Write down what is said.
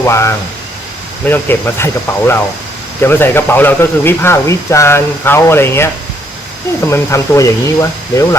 วาง ไม่ต้องเก็บมาใส่กระเป๋าเรา เก็บมาใส่กระเป๋าเราก็คือวิพากษ์วิจารณ์เขาอะไรเงี้ย ทำไมมันทำตัวอย่างนี้วะเหลวไหล